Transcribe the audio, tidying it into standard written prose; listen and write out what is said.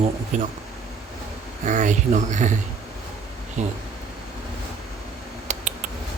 พี่น้อง อายพี่น้อง อาย